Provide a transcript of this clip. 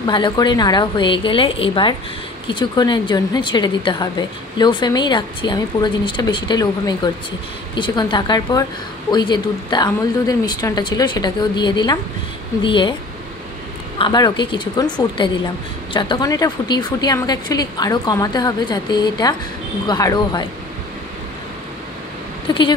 ভালো করে নাড়া হয়ে গেলে এবার কিছুক্ষণের জন্য ছেড়ে দিতে হবে। লো ফ্লেমেই রাখছি আমি, পুরো জিনিসটা বেশিটাই লো ফ্লেমেই করছি। কিছুক্ষণ থাকার পর ওই যে দুধটা, আমুল দুধের মিশ্রণটা ছিল সেটাকেও দিয়ে দিলাম। দিয়ে আবার ওকে কিছুক্ষণ ফুটতে দিলাম। যতক্ষণ এটা ফুটিয়ে ফুটিয়ে আমাকে অ্যাকচুয়ালি আরও কমাতে হবে যাতে এটা গাঢ় হয়। তো কিছু।